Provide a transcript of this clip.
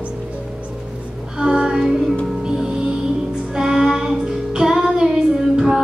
Heart beats fast, colors and